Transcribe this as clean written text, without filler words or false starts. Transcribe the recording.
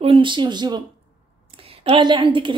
ونمشيو نجيبو. راه لا عندك.